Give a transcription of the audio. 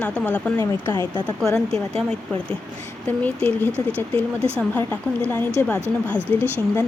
आता मला पण नाही माहीत काय आहे, तर आता करन तेव्हा त्या माहीत पडते. तर मी तेल घेतलं, त्याच्यात तेलमध्ये संभार टाकून दिला आणि जे बाजूनं भाजलेले शेंगदाणे.